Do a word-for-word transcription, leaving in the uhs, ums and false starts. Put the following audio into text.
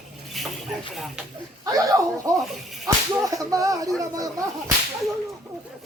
ஐயோ ஐயோ அம்மா, அடிக்கிறம்மா, அம்மா, ஐயோ.